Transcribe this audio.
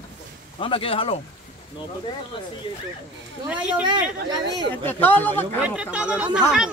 Hombre, aquí déjalo. No, porque están así esto. No va a llover, ya vi. Entre todos los sacamos.